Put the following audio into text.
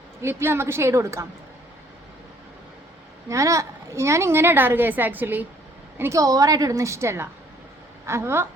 ലിപ്പിൽ നമുക്ക് ഷെയ്ഡ് കൊടുക്കാം. ഞാൻ ഇങ്ങനെ ഇടാറ് ഗൈസ്. ആക്ച്വലി എനിക്ക് ഓവറായിട്ട് ഇടുന്ന ഇഷ്ടമല്ല. അപ്പോൾ.